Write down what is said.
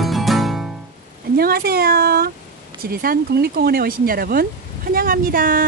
안녕하세요. 지리산 국립공원에 오신 여러분 환영합니다.